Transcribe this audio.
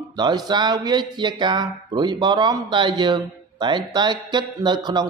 ដោយសារវាជាការព្រួយបារម្ភដែលយើងតែងតែគិតនៅក្នុង។